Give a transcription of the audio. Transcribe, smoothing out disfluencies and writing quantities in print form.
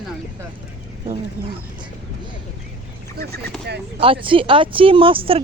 Домінант. 160. А ці мастер.